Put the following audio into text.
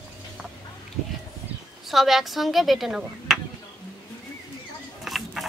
সব একসঙ্গে বেটে নেব।